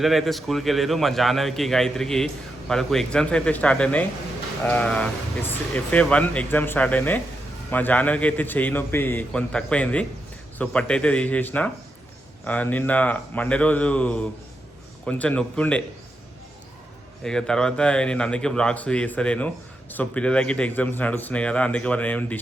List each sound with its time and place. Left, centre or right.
0.0 s a man's voice: centre
17.2 s a man's voice: centre